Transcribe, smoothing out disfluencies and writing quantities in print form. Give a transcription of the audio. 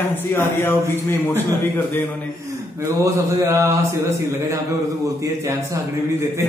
हंसी आ रही है और बीच में इमोशनल भी कर दिया इन्होंने। मेरे को वो सबसे ज्यादा हंसी वाला सीन लगा जहाँ पे औरत बोलती है चैन से हगने भी नहीं देते।